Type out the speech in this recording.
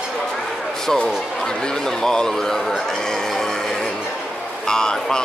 So I'm leaving the mall or whatever, and I finally